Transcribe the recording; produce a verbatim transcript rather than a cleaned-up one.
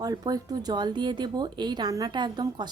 অল্প একটু জল দিয়ে দেব। এই রান্নাটা একদম কষা।